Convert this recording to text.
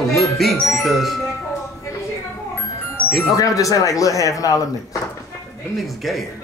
Lil Beef because it was, Okay, I'm just saying like Lil Half and all them niggas. Them niggas gay.